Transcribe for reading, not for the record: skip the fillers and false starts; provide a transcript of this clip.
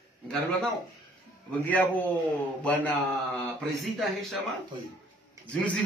Ngarilwa nao. Wenge yapvo bwana président he shama. Zinu